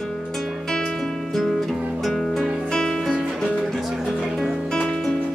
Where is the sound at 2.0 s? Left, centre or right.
Centre.